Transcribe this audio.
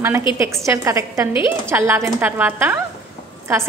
మనకి texture correct అండి. చల్లారిన తర్వాత కాసేపు.